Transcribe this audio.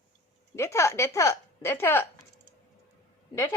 เดี๋ยวเถอะเดี๋ยวเถอะเดี๋ยวเถอะ เดี๋ยวเถ